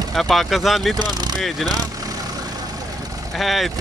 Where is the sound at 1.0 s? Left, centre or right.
Right.